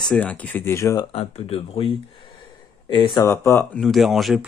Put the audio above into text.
Hein, qui fait déjà un peu de bruit et ça va pas nous déranger.